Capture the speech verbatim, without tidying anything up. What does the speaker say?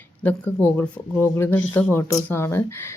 ഇതൊക്കെ ഗൂഗിൾ ഗൂഗിളിൽ നിന്ന് എടുത്ത ഫോട്ടോസാണ്.